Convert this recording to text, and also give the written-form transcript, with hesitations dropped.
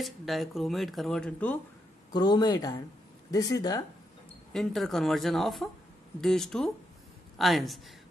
Dichromate convert into chromate ion. This is the interconversion of these two ions.